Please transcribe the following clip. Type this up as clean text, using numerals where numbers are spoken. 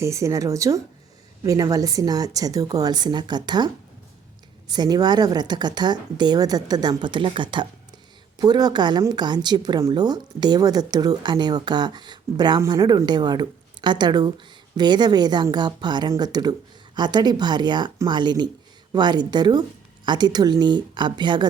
చేసిన రోజు వినవలసిన, చదువుకోవాల్సిన కథ శనివార వ్రత కథ, దేవదత్త దంపతుల కథ. పూర్వకాలం కాంచీపురంలో దేవదత్తుడు అనే ఒక బ్రాహ్మణుడు ఉండేవాడు. అతడు వేద వేదాంగ పారంగతుడు. అతడి భార్య మాలిని. వారిద్దరూ అతిథుల్ని అభ్యాగ.